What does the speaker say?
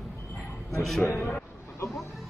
For sure.